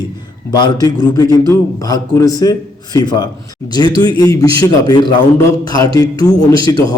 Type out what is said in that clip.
12টি গ্রুপে কিন্তু ভাগ করেছে ফিফা। যেহেতু এই বিশ্বকাপের রাউন্ড অফ 32 অনুষ্ঠিত।